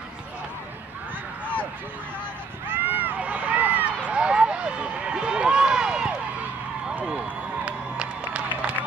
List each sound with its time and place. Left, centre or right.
2.7 s run: right
3.2 s run: right
4.0 s run: right
7.2 s crowd: right